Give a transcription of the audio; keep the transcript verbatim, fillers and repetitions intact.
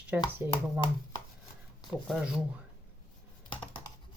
Зараз я його вам покажу.